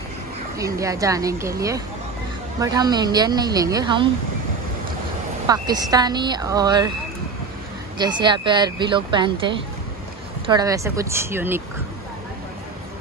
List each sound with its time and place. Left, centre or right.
0.6 s speech: centre
5.5 s speech: centre
8.0 s speech: centre